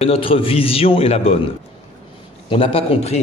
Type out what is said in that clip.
Que notre vision est la bonne. On n'a pas compris.